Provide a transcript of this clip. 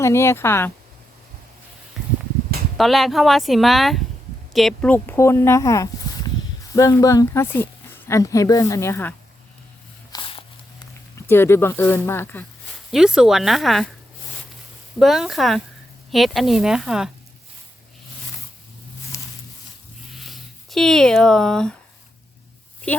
อันนี้ค่ะ ตอนแรกเขาว่าสิมาเก็บลูกพรุนนะคะ เบิ้งเบิ้งเขาสิ อันให้เบิ้งอันนี้ค่ะ เจอโดยบังเอิญมากค่ะอยู่สวนนะคะ เบิ้งค่ะ เฮ็ดอันนี้ไหมค่ะ ที่